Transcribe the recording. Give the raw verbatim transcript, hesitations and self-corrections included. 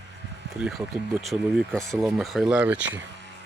Приїхав тут до чоловіка, село Михайлевичі.